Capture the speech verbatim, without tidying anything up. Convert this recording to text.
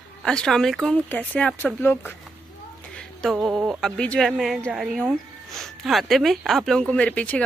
अस्सलाम वालेकुम, कैसे हैं आप सब लोग? तो अभी जो है मैं जा रही हूँ हाथे में, आप लोगों को मेरे पीछे।